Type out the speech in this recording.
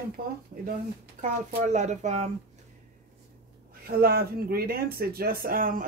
Simple. It don't call for a lot of ingredients. It's just a